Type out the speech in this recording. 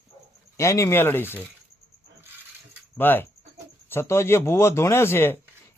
એની મેલડી છે ભાઈ. છતો જે ભૂવો ધૂણે છે.